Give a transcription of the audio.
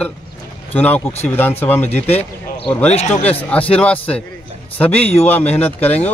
चुनाव कुक्षी विधानसभा में जीते और वरिष्ठों के आशीर्वाद से सभी युवा मेहनत करेंगे।